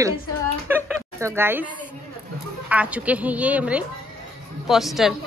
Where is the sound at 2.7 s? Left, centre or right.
Centre.